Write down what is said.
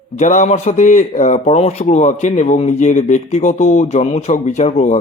যারা আমার সাথে পরামর্শ করবো ভাবছেন এবং নিজের ব্যক্তিগত জন্মছক বিচার করবো।